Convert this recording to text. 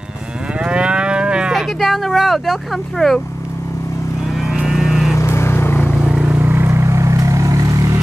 Just take it down the road. They'll come through.